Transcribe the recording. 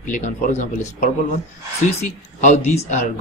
Click on, for example, this purple one. So you see how these are.